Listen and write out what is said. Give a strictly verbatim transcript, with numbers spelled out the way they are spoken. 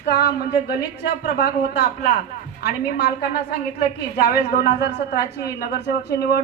का म्हणजे गलिच्छ प्रभाग होता आपला. आणि मी मालकांना सांगितलं की ज्यावेळेस दोन हजार सतराची नगरसेवकची निवड.